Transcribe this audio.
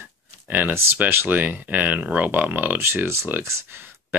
And especially in robot mode, she just looks